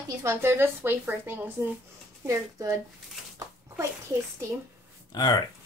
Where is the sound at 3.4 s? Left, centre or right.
Right.